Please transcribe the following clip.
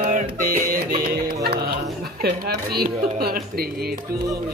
Birthday Deva, happy birthday to.